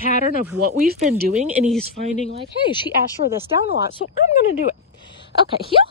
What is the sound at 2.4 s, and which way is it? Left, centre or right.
Speech, centre.